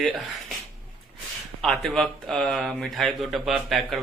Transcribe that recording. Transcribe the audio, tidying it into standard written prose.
आते वक्त मिठाई 2 डब्बा पैक।